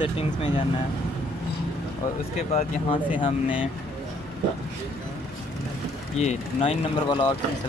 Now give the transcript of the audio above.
Settings में जाना है और उसके बाद यहाँ से हमने ये 9 नंबर वाला ऑप्शन।